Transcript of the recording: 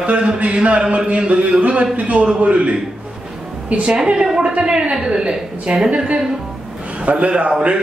ഈ നേരം വരുന്ന എന്താ ചെയ്തു? ഒരു മറ്റു ചോറ് പോലില്ലേ? ഇച്ചാൻ എന്റെ കൂടെ തന്നെ എഴുന്നേറ്റതല്ലേ? ഇച്ചാൻ എന്തെടുക്കായിരുന്നു? അല്ല, രാവിലെ.